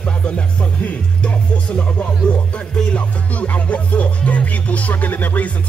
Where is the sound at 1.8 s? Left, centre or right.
Left.